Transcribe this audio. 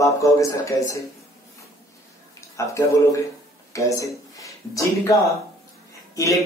आप कहोगे सर कैसे, आप क्या बोलोगे कैसे? जिनका